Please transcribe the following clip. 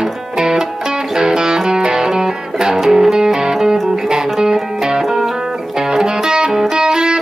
(no speech)